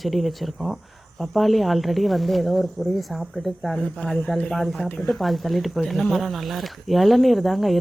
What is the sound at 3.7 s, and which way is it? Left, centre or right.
Speech, centre.